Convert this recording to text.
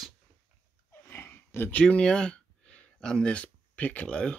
The Junior and this Piccolo.